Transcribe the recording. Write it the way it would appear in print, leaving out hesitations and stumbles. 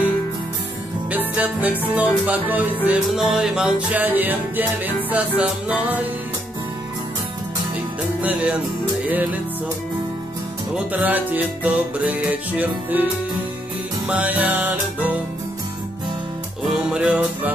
Бесцветных снов покой земной молчанием делится со мной. И вдохновенное лицо утратит добрые черты. Моя любовь умрет во